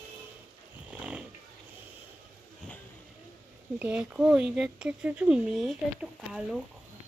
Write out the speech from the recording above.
দেখো, ওই যাচ্ছে শুধু মেঘ, একটু কালো।